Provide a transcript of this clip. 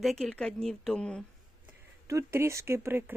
Декілька днів тому. Тут трішки прикрила.